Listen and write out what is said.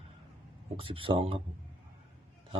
62ครับผม